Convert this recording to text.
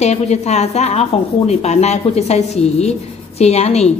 แต่ครูจะทาซะ เอาของครูนี่ป่านาย ครูจะใส่สี สีหยังนี่